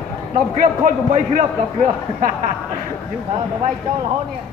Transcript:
10គ្រាប់ខូច8គ្រាប់10គ្រាប់ បើវាយចូលរហូតនេះ។